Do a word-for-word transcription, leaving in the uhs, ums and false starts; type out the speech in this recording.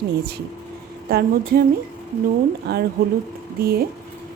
নিয়েছি। তার মধ্যে আমি নুন আর হলুদ দিয়ে।